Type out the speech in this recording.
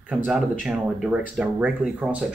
comes out of the channel, it directs directly across that